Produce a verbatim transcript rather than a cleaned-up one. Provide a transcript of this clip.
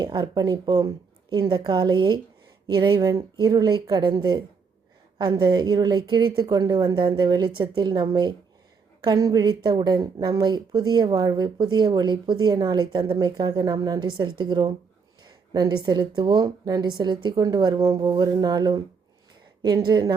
அர்ப்பணிப்போம். இந்த காலையை இறைவன் இருளை கடந்து அந்த இருளை கிழித்து கொண்டு வந்த அந்த வெளிச்சத்தில் நம்மை கண் விழித்தவுடன் நம்மை புதிய வாழ்வு, புதிய ஒளி, புதிய நாளை தந்தமைக்காக நாம் நன்றி செலுத்துகிறோம். நன்றி செலுத்துவோம், நன்றி செலுத்தி கொண்டு வருவோம் ஒவ்வொரு நாளும் என்று.